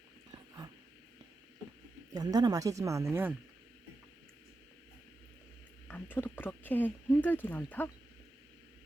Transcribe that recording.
연달아 마시지만 않으면 암초도 그렇게 힘들진 않다?